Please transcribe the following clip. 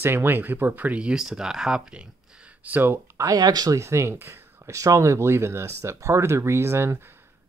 Same way. People are pretty used to that happening. So I actually think, I strongly believe in this, that part of the reason